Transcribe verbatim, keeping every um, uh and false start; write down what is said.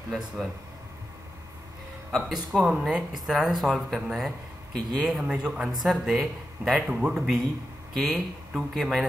plus one. अब इसको हमने इस तरह से सॉल्व करना है कि ये हमें जो answer they that would be k two k minus.